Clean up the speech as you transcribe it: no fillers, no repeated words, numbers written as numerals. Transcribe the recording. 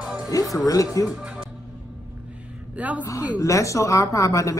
It's really cute. That was cute. Let's show our pride by the